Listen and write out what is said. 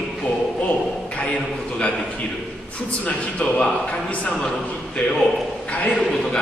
法を変えることができる。普通な人は神様の規定を変えることが